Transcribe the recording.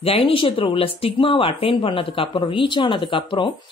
கைனீஷியத்தில் உள்ள ஸ்டிக்மாவை அட்டைன் பண்ணதுக்கு அப்புறம், ரீச் ஆனதுக்கு அப்புறம்.